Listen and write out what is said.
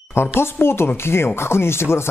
パスポートの期限を確認してください。